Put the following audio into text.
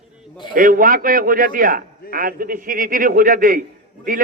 এই ওয়াকওয়ে কইরা দিয়া আর যদি সিঁড়ি টিড়ি কইরা দেই দিলে।